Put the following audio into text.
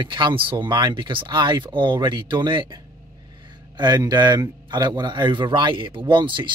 Cancel mine because I've already done it, and I don't want to overwrite it. But once it's